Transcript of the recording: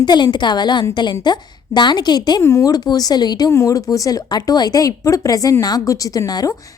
ఎంత లెంత్ కావాలో అంత లెంత్. దానికైతే 3 పూసలు ఇటు 3 పూసలు అటు అయితే ఇప్పుడు ప్రజెంట్ నాకు గుచ్చుతున్నారు.